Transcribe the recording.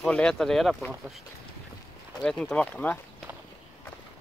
Får leta reda på dem först. Jag vet inte vart de är.